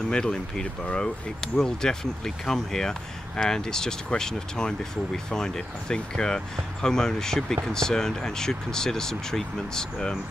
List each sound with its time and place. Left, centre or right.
0.1 s speech: centre